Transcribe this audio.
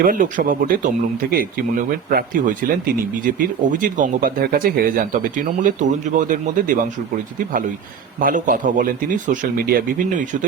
এবার লোকসভা ভোটে তমলুক থেকে তৃণমূলের প্রার্থী হয়েছিলেন তিনি। বিজেপির অভিজিৎ গঙ্গোপাধ্যায়ের কাছে হেরে যান। তবে তৃণমূলের তরুণ যুবকদের মধ্যে দেবাংশুর পরিচিতি ভালোই। ভালো কথা বলেন তিনি। সোশ্যাল মিডিয়ায় বিভিন্ন ইস্যুতে।